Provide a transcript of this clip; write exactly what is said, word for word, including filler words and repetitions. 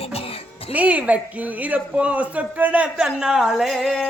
நீ வைக்கிறப்போ சொக்கட தன்னாலே.